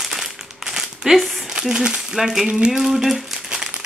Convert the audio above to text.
This is like a nude.